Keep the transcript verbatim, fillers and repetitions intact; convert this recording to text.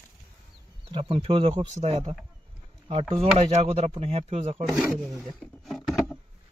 तर आपण फ्युजा खूप आहे आता. ऑटो जोडायच्या अगोदर आपण ह्या फ्युजा काढून ठेवलेल्या होत्या.